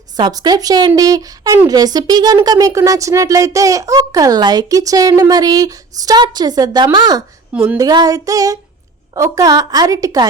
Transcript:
Subscribe చేయండి. And recipe కనుక మీకు నచ్చినట్లయితే ఒక లైక్ ఇచ్చేయండి. మరి స్టార్ట్ చేసేద్దామా? ముందుగా అయితే ఒక అరటికాయ.